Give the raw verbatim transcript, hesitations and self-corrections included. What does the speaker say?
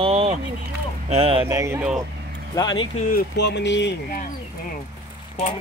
เออแดงอินโด แล้วอันนี้คือพวงมณีอืมพวง